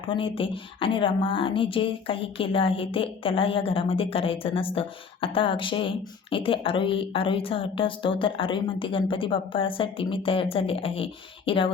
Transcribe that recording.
आठवण येते आणि रमाने जे काही केलं आहे ते त्याला या घरामध्ये करायचं नसतं. आता अक्षय इथे आरोहीचा हट्ट असतो, तर आरोही म्हणते गणपती बाप्पासाठी मी तयार झाले आहे. इरावती.